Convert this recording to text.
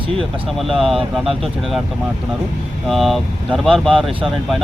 కస్టమర్ల ప్రాణాలతో చెలగాటమాడుతున్నారు. Darbar bar restaurant పైన.